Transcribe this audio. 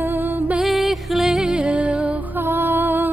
Mechlecha.